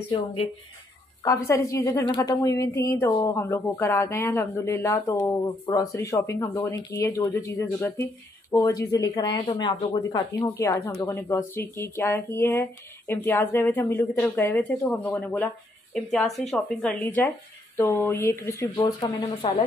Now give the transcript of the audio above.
से होंगे। काफ़ी सारी चीज़ें घर में ख़त्म हुई हुई थी तो हम लोग होकर आ गए हैं अल्हम्दुलिल्लाह। तो ग्रॉसरी शॉपिंग हम लोगों ने की है, जो जो चीज़ें ज़रूरत थी वो वो चीज़ें लेकर आए हैं। तो मैं आप लोगों को दिखाती हूँ कि आज हम लोगों ने ग्रॉसरी की क्या की है। इम्तियाज़ गए हुए थे, हम मिलू की तरफ गए हुए थे, तो हम लोगों ने बोला इम्तियाज़ से शॉपिंग कर ली जाए। तो ये क्रिस्पी ब्रोस्ट का मैंने मसाला।